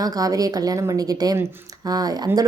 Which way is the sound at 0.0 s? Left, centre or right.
Right.